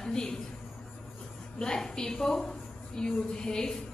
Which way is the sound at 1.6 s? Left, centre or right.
Centre.